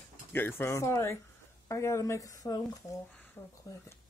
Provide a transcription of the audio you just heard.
You got your phone? Sorry. I gotta make a phone call real quick.